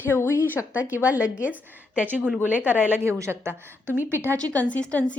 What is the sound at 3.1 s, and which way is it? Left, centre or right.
A woman's voice, right.